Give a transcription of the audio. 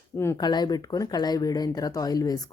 కళాయి పెట్టుకొని కళాయి వేడైన తర్వాత ఆయిల్ వేసుకో.